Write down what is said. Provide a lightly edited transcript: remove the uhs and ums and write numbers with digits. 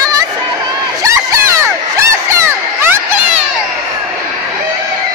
Shosho! Shosho! Rocket!